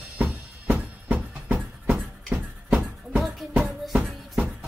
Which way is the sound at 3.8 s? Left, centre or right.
Centre.